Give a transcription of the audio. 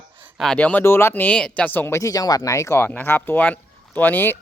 เดี๋ยวมาดูล็อตนี้จะส่งไปที่จังหวัดไหนก่อนนะครับ ตัวนี้